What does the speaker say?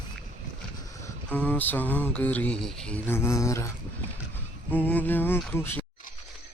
हा सागरी किनारा ओल्या खुशी.